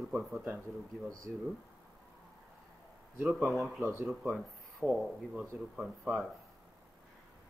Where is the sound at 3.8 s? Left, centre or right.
Right.